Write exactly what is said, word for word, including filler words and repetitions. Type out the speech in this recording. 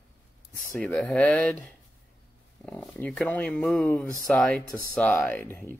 Let's see the head. Well, you can only move side to side. You